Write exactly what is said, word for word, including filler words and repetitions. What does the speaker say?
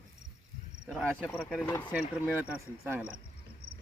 तर अशा प्रकारे जर सेंटर मिळत असेल चांगला.